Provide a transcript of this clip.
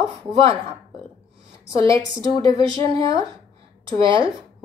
One apple. So let's do division here. 12.